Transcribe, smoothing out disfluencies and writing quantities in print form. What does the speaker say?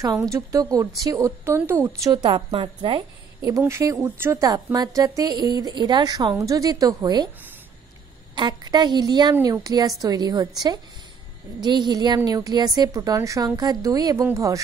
সংযুক্ত করছি অত্যন্ত উচ্চ তাপমাত্রায়, এবং সেই উচ্চ তাপমাত্রাতে এরা সংযোজিত হয়ে একটা হিলিয়াম নিউক্লিয়াস তৈরি হচ্ছে, যেই হিলিয়াম নিউক্লিয়াসের প্রোটন সংখ্যা 2 এবং ভর।